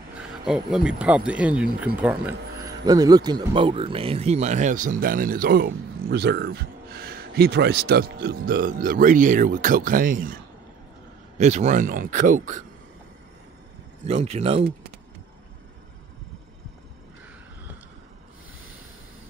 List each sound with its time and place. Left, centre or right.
0.5 s speech: centre; by 12.6 s right
14.0 s speech: right